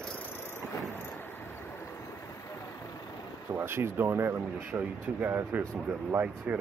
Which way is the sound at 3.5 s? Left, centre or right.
Right.